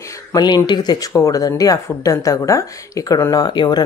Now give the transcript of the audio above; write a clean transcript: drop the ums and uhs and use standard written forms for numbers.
మళ్ళీ ఇంటికి తెచ్చుకోకూడదండి. ఆ ఫుడ్ అంతా కూడా ఇక్కడ ఉన్న ఎవరైనా.